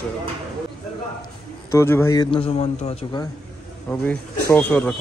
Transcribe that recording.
तो जी भाई इतना सामान तो आ चुका है, अभी सोफे रखा।